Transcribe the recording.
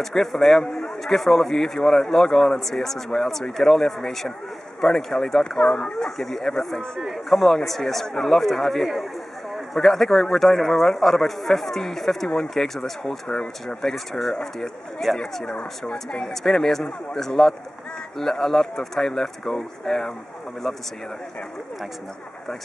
It's great for them. It's great for all of you if you want to log on and see us as well. So you get all the information. byrneandkelly.com, give you everything. Come along and see us. We'd love to have you. I think we're down and we're at about 50, 51 gigs of this whole tour, which is our biggest tour of date, you know. So it's been amazing. There's a lot of time left to go, and we'd love to see you there. Yeah. Thanks, Neil. Thanks.